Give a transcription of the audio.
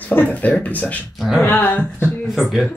Felt like a therapy session. I know. Yeah. I feel good.